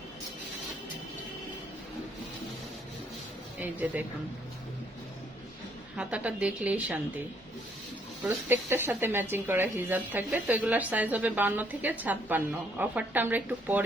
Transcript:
এই যে দেখুন, হাতাটা দেখলেই শান্তি। প্রত্যেকটার সাথে ম্যাচিং করা হিজাব থাকবে। তো এগুলার সাইজ হবে 52 থেকে 56। অফারটা আমরা একটু পরে।